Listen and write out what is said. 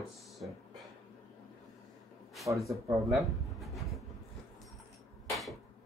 What is the problem?